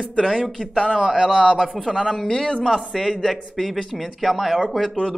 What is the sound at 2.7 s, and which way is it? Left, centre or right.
Speech, centre.